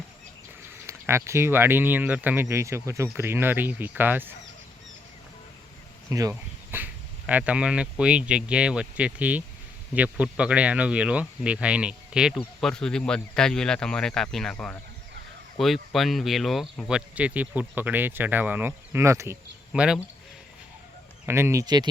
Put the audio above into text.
આખી વાડીની અંદર તમે જોઈ શકો છો ગ્રીનરી, વિકાસ. જો આ તમને કોઈ જગ્યાએ વચ્ચેથી જે ફૂટ પકડે એનો વેલો દેખાય નહીં. ઠેઠ ઉપર સુધી બધા જ વેલા તમારે કાપી નાખવાના. કોઈ પણ વેલો વચ્ચેથી ફૂટ પકડે ચઢાવવાનો નથી, બરાબર? અને નીચેથી.